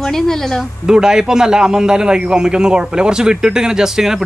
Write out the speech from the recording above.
പണിയൊന്നുമല്ലല്ലോ. ഇത് ഉടായിപ്പൊന്നല്ല, അമ്മ എന്തായാലും ഇതാക്കിക്കോ, അമ്മയ്ക്കൊന്നും കുഴപ്പമില്ല. കുറച്ച് വിട്ടിട്ട് ഇങ്ങനെ ജസ്റ്റ് ഇങ്ങനെ.